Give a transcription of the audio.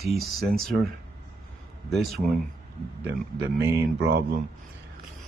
Sensor. This one, the main problem.